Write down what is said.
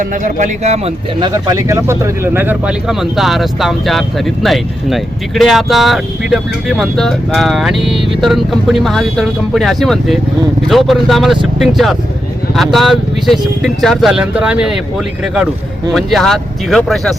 नगरपालिका म्हणते, नगरपालिकेला पत्र दिलं, नगरपालिका म्हणतं हा रस्ता आमच्या अखत्यारीत नाही. नाही. तिकडे आता PWD म्हणतं आणि वितरण कंपनी, महावितरण कंपनी अशी म्हणते की जोपर्यंत आम्हाला शिफ्टिंग चार्ज, आता विषय शिफ्टिंग चार्ज झाल्यानंतर आम्ही हे पोल इकडे काढू. म्हणजे हा तिघ प्रशासन.